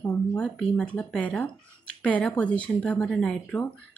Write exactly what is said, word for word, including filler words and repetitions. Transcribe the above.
Form हुआ है। P मतलब para, para position पे हमारा नाइट्रो।